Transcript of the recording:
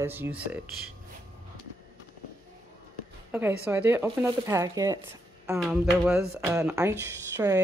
Usage. Okay, so I did open up the packet. There was an ice tray.